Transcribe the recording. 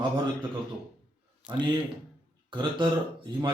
आभार व्यक्त करतो. आणि खरं तर ही माझी.